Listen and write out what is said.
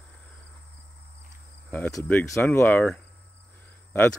That's a big sunflower. That's